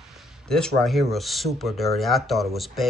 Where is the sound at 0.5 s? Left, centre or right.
Centre.